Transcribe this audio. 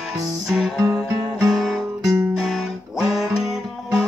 Wearing.